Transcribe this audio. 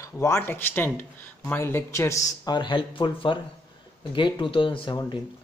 What extent my lectures are helpful for GATE 2017.